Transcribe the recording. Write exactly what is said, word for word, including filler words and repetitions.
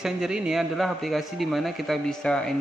Messenger ini adalah aplikasi di mana kita bisa.